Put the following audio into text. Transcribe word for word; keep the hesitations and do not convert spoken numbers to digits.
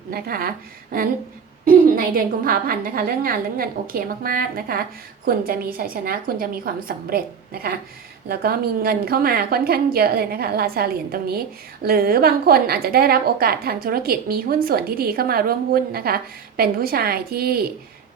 นะคะเพราะฉะนั้น ในเดือนกุมภาพันธ์นะคะ เรื่องงานเรื่องเงินโอเคมากๆนะคะ คุณจะมีชัยชนะ คุณจะมีความสำเร็จนะคะ แล้วก็มีเงินเข้ามาค่อนข้างเยอะเลยนะคะ ราชาเหรียญตรงนี้ หรือบางคนอาจจะได้รับโอกาสทางธุรกิจมีหุ้นส่วนที่ดีเข้ามาร่วมหุ้นนะคะ เป็นผู้ชายที่